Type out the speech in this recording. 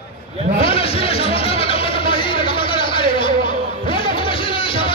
Wannan shi ne Shagon Garba ɗan Mazafahi daga ɓangaren arewa. Wannan kuma shi ne shagon.